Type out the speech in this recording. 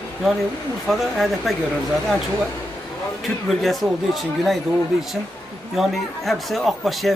Yani Urfa'da HDP görür zaten. En çok Kürt bölgesi olduğu için, Güneydoğu olduğu için yani hepsi AK Parti'ye.